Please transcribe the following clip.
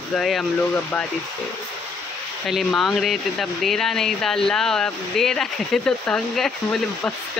गए हम लोग अब बारिश से। पहले मांग रहे थे तब दे रहा नहीं था अल्लाह, और अब दे रहा है तो थक गए, बोले बस।